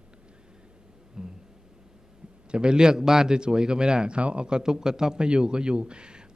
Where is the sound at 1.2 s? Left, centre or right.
Centre.